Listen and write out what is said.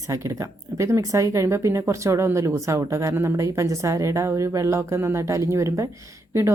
ആക്കിയെടുക്കാം. അപ്പോൾ ഇത് മിക്സാക്കി കഴിയുമ്പോൾ പിന്നെ കുറച്ചുകൂടെ ഒന്ന് ലൂസാവും കേട്ടോ. കാരണം നമ്മുടെ ഈ പഞ്ചസാരയുടെ ഒരു വെള്ളമൊക്കെ നന്നായിട്ട് അലിഞ്ഞ് വരുമ്പോൾ വീണ്ടും.